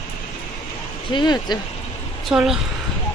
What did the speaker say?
ঠিক আছে, চলো।